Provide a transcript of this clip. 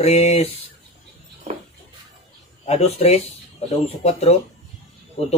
3 2 3 padung sa 4.